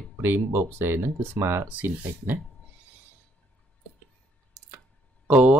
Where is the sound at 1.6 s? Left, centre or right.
Right.